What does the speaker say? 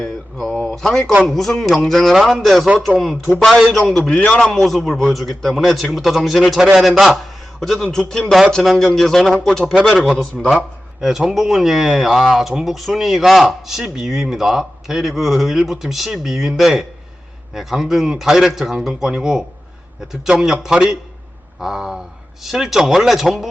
상위권 우승 경쟁을 하는 데서 좀 두 발 정도 밀려난 모습을 보여주기 때문에 지금부터 정신을 차려야 된다. 어쨌든 두 팀 다 지난 경기에서는 한 골차 패배를 거뒀습니다. 예, 전북은 전북 순위가 12위입니다. K리그 1부팀 12위인데 강등 다이렉트 강등권이고, 득점력 8위. 실점 원래 전북.